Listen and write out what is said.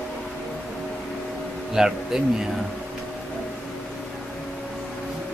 La artemia.